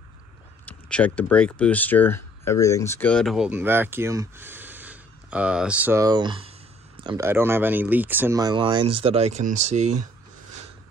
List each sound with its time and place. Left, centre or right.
0.7 s speech: centre; by 10.0 s right